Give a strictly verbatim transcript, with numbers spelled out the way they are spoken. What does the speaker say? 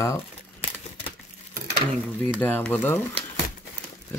Out. Link will be down below.